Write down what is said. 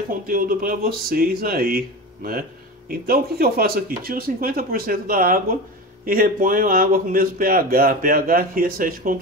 Conteúdo para vocês aí, né? Então o que que eu faço aqui? Tiro 50% da água e reponho a água com o mesmo pH. pH aqui é 7.8.